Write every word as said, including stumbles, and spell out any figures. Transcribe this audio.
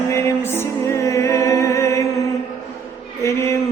Benimsin, benim.